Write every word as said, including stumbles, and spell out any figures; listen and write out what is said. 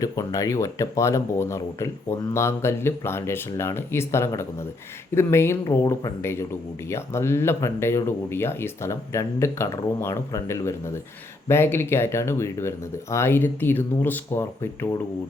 കൊണ്ടാഴി ഒറ്റപ്പാലം പോകുന്ന റൂട്ടിൽ ഒന്നാം കല്ല് പ്ലാന്റേഷനിലാണ് ഈ സ്ഥലം കിടക്കുന്നത്. ഇത് മെയിൻ റോഡ് ഫ്രണ്ടേജോട് കൂടിയ, നല്ല ഫ്രണ്ടേജോട് കൂടിയ ഈ സ്ഥലം. രണ്ട് കട റൂമാണ് ഫ്രണ്ടിൽ വരുന്നത്. ബാക്കിലേക്കായിട്ടാണ് വീട് വരുന്നത്. ആയിരത്തി ഇരുന്നൂറ് സ്ക്വയർ ഫീറ്റോട് കൂടി.